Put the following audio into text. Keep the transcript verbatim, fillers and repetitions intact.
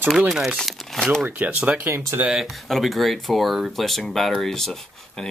It's a really nice jewelry kit. So that came today. That'll be great for replacing batteries if anything.